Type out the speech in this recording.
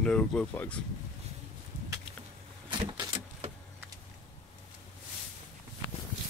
No glow plugs.